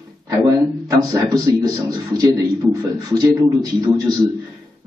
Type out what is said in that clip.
台湾当时还不是一个省，是福建的一部分。福建陆路提督就是。